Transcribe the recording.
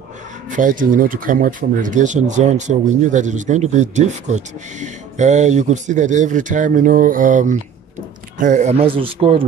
Fighting, to come out from relegation zone. So we knew that it was going to be difficult. You could see that every time, Amazulu scored.